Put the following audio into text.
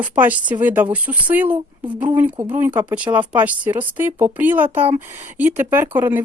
В пачці видав усю силу в бруньку, брунька почала в пачці рости, попріла там, і тепер кореневища.